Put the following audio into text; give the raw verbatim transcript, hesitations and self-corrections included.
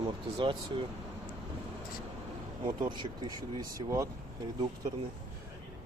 Амортизацію. Моторчик тисяча двісті ват, редукторний.